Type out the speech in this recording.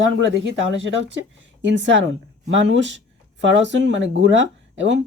উদাহরণগুলো দেখি তাহলে সেটা হচ্ছে ইনসানুন মানুষ, ফারাসুন মানে ঘোড়া এবং